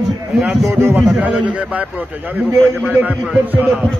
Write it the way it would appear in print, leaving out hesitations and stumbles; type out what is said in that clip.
Ñaa doo ba ka jógee bàyyi proté ñoo Mu ngi lijjanti container.